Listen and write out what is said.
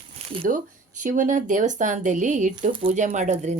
ಇದು ಶಿವನ ದೇವಸ್ಥಾನದಲ್ಲಿ ಇಟ್ಟು ಪೂಜೆ ಮಾಡೋದ್ರಿಂದ.